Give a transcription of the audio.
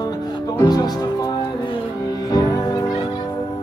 Though justified in the end.